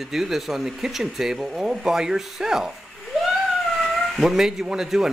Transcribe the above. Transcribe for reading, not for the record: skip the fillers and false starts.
To do this on the kitchen table all by yourself. Yeah! What made you want to do an